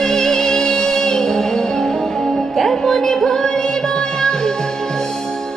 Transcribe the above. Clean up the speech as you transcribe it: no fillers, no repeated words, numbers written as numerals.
কেমনে ভুলিব আমি?